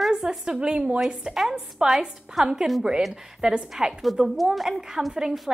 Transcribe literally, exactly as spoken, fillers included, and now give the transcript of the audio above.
Irresistibly moist and spiced pumpkin bread that is packed with the warm and comforting flavor.